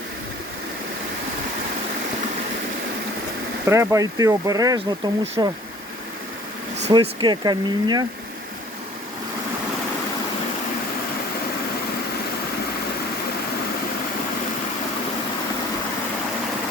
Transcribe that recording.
Треба йти обережно, тому що слизьке каміння.